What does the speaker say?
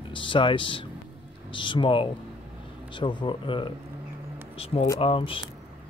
Size small, so for small arms.